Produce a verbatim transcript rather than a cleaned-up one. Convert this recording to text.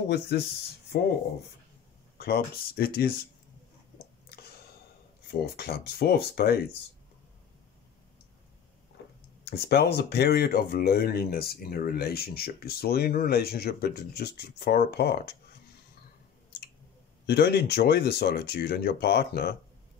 With this four of clubs, it is four of clubs, four of spades. It spells a period of loneliness in a relationship. You're still in a relationship, but just far apart. You don't enjoy the solitude, and your partner